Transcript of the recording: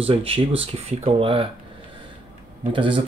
Antigos que ficam lá muitas vezes.